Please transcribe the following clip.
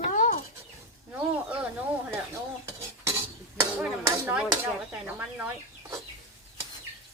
No เออ no แล้ว no โอ้ยน้ำมันน้อยพี่น้องก็ใส่น้ำมันน้อย